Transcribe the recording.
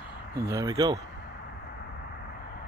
And there we go.